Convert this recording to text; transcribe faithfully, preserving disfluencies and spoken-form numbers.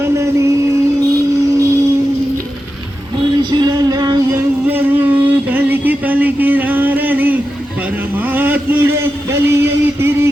మనుషులలో ఎవ్వరూ బలికి పలికి రారని పరమాత్ముడే బలి అయి తిరిగి.